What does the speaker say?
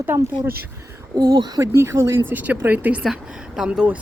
Там поруч у одній хвилинці ще пройтися там до.